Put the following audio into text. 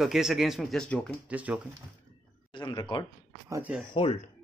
A case against me? Just joking, just joking. On record. Acha. Hold.